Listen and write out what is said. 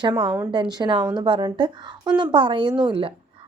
ടെൻഷനാവും എന്ന് പറഞ്ഞിട്ട് ഒന്നും പറയുന്നുമില്ല.